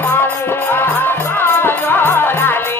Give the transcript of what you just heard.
లాలి.